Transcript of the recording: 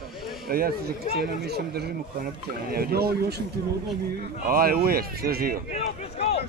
A ja se za kćena, mi samo držimo konopce, a ne vidi. Da, još ti nogom i... Aj, ujest, sve živo.